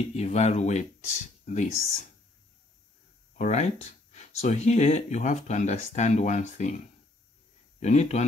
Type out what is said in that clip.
Evaluate this? All right, so here you have to understand one thing. You need to